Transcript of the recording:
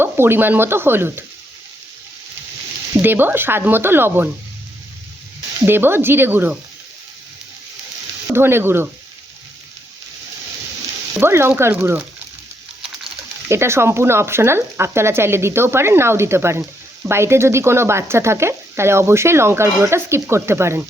পরিমাণ মতো হলুদ, দেব স্বাদ মতো লবণ, দেব জিরে গুঁড়ো, ধনে গুঁড়ো, দেব লঙ্কার গুঁড়ো। এটা সম্পূর্ণ অপশনাল, আপনারা চাইলে দিতেও পারেন, নাও দিতে পারেন। বাড়িতে যদি কোনো বাচ্চা থাকে তাহলে অবশ্যই লঙ্কার গুঁড়োটা স্কিপ করতে পারেন।